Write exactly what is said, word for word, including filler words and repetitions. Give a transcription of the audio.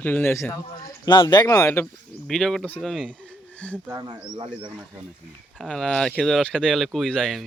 না দেখ না, এটা ভিডিও করতেছি তো আমি। লালি যখন। আর খেজুর রস খেতে গেলে কই যাই আমি।